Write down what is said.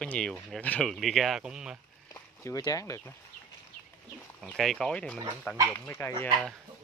Có nhiều, cái đường đi ra cũng chưa có chán được nữa. Còn cây cối thì mình vẫn tận dụng mấy cây.